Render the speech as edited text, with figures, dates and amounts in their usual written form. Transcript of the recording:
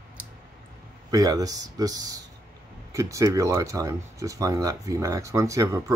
But yeah, this could save you a lot of time just finding that Vmax. Once you have an